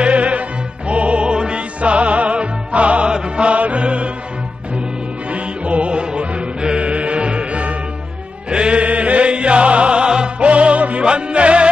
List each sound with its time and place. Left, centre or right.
0.0 s music: right
1.8 s music: right
3.1 s music: right
5.3 s music: right
5.9 s music: right
8.8 s chant: right
9.3 s music: right
10.4 s music: right
11.1 s music: right